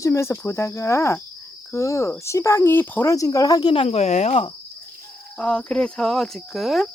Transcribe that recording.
주면서 보다가 그 씨방이 벌어진 걸 확인한 거예요. 그래서 지금.